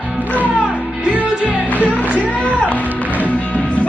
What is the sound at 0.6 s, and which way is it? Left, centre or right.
Music, right.